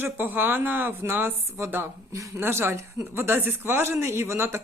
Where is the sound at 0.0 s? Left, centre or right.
Right.